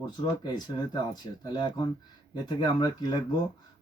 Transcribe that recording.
প্রচুরক এই শ্রেণীতে আছে। তাহলে এখন এ থেকে আমরা কি লিখব?